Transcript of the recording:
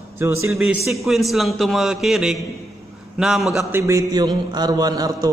So silbi sequence lang to mga kirig na mag-activate yung R1, R2,